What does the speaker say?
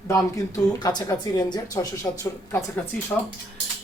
দাম কিন্তু কাছাকাছি রেঞ্জের, 600-700 কাছাকাছি সব।